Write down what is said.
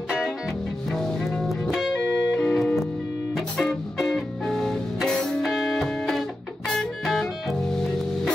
(no speech)